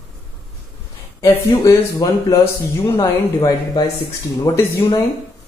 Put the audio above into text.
Fu is 1 plus U9 divided by 16. What is U9?